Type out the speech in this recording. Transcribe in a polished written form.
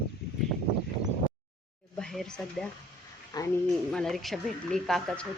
बाहेर सध्या आणि मला रिक्षा भेटली, काकाच होते.